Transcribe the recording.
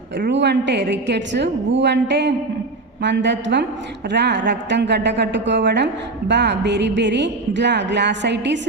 రు అంటే రికెట్స్, ఊ అంటే మందత్వం, రా రక్తం గడ్డకట్టుకోవడం, బ బెరిబెరి, గ్లా గ్లాసైటిస్.